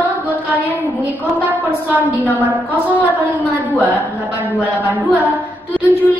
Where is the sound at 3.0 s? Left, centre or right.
Centre.